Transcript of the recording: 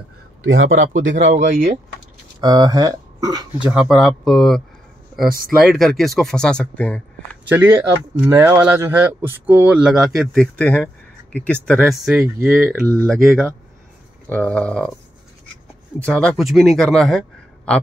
तो यहाँ पर आपको दिख रहा होगा ये है जहाँ पर आप स्लाइड करके इसको फंसा सकते हैं। चलिए अब नया वाला जो है उसको लगा के देखते हैं कि किस तरह से ये लगेगा। ज़्यादा कुछ भी नहीं करना है। आप।